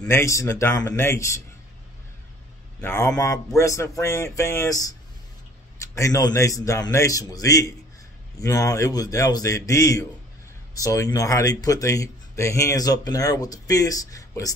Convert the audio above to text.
Nation of Domination. Now, all my wrestling fans, they know Nation of Domination was it. You know, that was their deal. So, you know how they put their hands up in the air with the fist, but